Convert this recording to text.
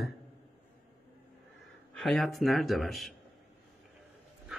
Hayat nerede var?